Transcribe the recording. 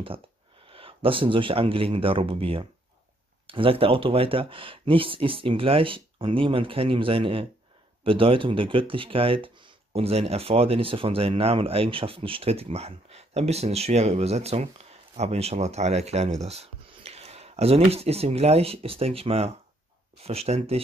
Hat. Das sind solche Angelegenheiten der Rububiyya. Dann sagt der Autor weiter, nichts ist ihm gleich und niemand kann ihm seine Bedeutung der Göttlichkeit und seine Erfordernisse von seinen Namen und Eigenschaften strittig machen. Das ist ein bisschen eine schwere Übersetzung, aber inshallah ta'ala erklären wir das. Also nichts ist ihm gleich, ist, denke ich mal, verständlich.